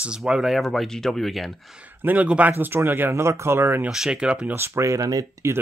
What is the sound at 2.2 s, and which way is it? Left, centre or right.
Speech, right.